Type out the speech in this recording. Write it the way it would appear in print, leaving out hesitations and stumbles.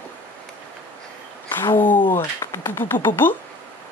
Boo. Boo, boo, boo, boo, boo.